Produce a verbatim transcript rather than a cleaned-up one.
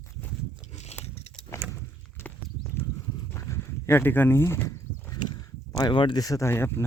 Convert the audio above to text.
या ठिकाणी पायवाट दिसत आहे आपणास.